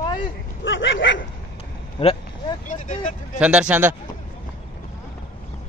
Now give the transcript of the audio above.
अरे शानदार शानदार।